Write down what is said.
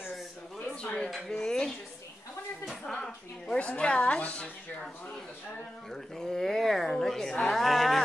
Trygve. Where's Josh? There we go. There, look at that.